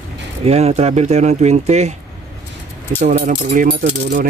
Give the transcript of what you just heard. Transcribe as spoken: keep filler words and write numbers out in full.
Ayan, travel tayo ng twenty. Ito wala nang problema to, dulo na.